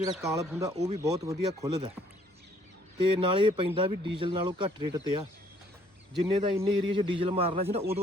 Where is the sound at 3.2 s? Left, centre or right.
Centre.